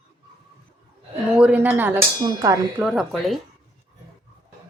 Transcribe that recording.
3ರಿಂದ 4 spoon cornflour ಹಾಕ್ಕೊಳ್ಳಿ.